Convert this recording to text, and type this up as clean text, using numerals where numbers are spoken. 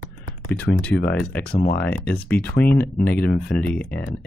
between two values x and y is between negative infinity and